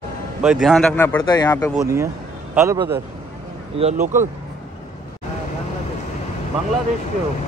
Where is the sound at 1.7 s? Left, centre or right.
Centre.